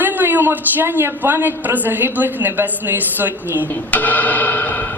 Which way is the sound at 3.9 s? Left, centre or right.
Left.